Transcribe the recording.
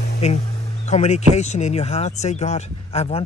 In communication in your heart, say, God, I want